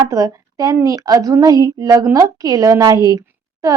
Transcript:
मात्र त्यांनी अजूनही लग्न केलं नाही. तर.